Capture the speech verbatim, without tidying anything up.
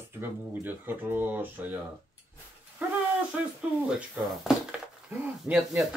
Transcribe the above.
Тебе будет хорошая. Хорошая стулочка. Нет, нет.